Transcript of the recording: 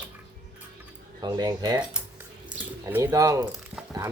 ทองแดงแท้ อันนี้ต้อง